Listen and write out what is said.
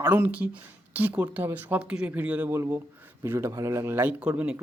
কারণ কী, কী করতে হবে, সব কিছু এই ভিডিওতে বলবো। ভিডিওটা ভালো লাগলে লাইক করবেন, একটু।